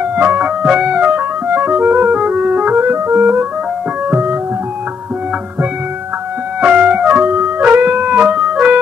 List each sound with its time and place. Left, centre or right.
0.0 s music: right
6.6 s music: centre